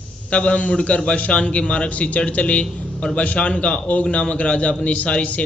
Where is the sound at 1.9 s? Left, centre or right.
Left.